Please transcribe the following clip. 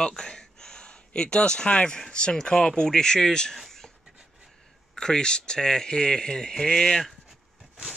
It does have some cardboard issues. Crease tear here and here.